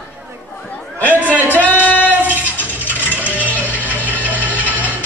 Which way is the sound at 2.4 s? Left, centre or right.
Left.